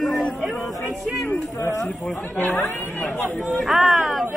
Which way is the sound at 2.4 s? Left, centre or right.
Left.